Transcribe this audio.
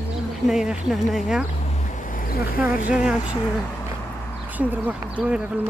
حنا هنايا حنا رجعنا نمشي نضرب واحد الدويره في.